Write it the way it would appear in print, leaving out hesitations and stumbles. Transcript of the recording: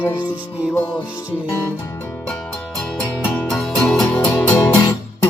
Dziś miłości.